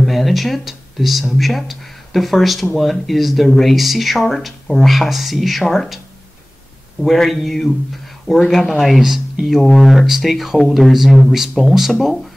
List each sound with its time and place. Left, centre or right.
0.0 s speech: centre
7.0 s speech: centre